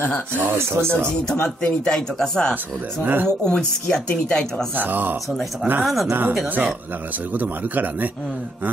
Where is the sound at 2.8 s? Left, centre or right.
Right.